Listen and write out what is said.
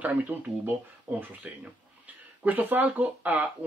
Tramite un tubo o un sostegno. Questo falco ha